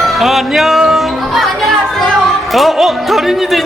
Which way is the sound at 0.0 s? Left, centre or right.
Centre.